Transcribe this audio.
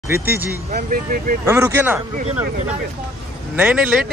Kriti ji ma'am रुकिए ना। नहीं नहीं, लेट।